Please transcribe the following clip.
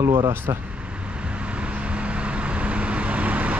Luorasta.